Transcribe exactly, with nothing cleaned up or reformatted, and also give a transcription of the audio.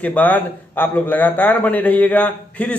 के बाद आप लोग लगातार बने रहिएगा। फिर।